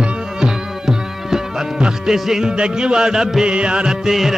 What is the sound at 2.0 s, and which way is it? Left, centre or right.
Music, centre.